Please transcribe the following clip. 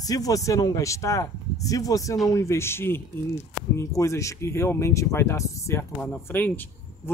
Se você não gastar, se você não investir em coisas que realmente vai dar certo lá na frente,